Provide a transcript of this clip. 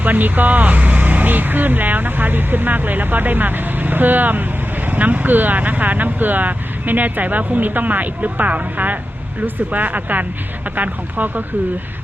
วันนี้ก็ดีขึ้นแล้วนะคะ ดีขึ้นมากเลย แล้วก็ได้มาเพิ่มน้ำเกลือนะคะ น้ำเกลือไม่แน่ใจว่าพรุ่งนี้ต้องมาอีกหรือเปล่านะคะ รู้สึกว่าอาการของพ่อก็คือ